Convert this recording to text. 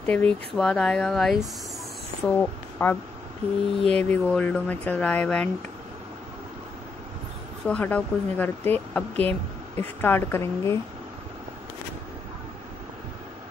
Weeks बाद आएगा guys. सो अभी ये भी गोल्ड में चल रहा है इवेंट। सो हटाओ, कुछ नहीं करते, अब गेम स्टार्ट करेंगे।